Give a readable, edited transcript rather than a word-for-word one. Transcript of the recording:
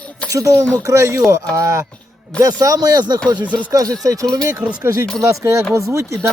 В чудовому краю. А де саме я знаходжусь, розкаже цей чоловік. Розкажіть, будь ласка, як вас звуть і де.